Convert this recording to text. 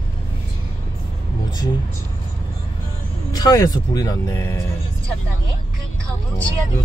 뭐지? 차에서 불이 났네. 전방에 급커브 지역입니다.